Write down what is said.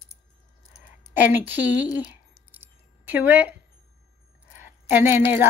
And a key to it. And then it